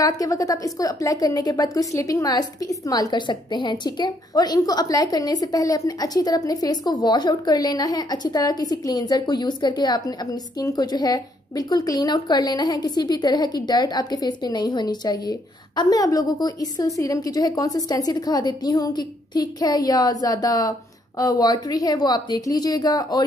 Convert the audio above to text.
रात के वक्त आप इसको अप्लाई करने के बाद कोई स्लीपिंग मास्क भी इस्तेमाल कर सकते हैं, ठीक है। और इनको अप्लाई करने से पहले अपने अच्छी तरह अपने फेस को वॉश आउट कर लेना है। अच्छी तरह किसी क्लींजर को यूज़ करके आपने अपनी स्किन को जो है बिल्कुल क्लीन आउट कर लेना है। किसी भी तरह की डर्ट आपके फेस पे नहीं होनी चाहिए। अब मैं आप लोगों को इस सीरम की जो है कंसिस्टेंसी दिखा देती हूँ कि ठीक है या ज़्यादा वाटरी है, वो आप देख लीजिएगा। और